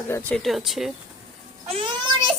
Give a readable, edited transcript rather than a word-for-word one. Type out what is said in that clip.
গাছ এটা আছে।